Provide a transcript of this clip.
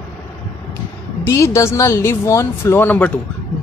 D does not live on floor number 2.